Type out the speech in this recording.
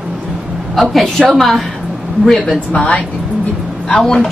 Okay, show my ribbons, Mike. I want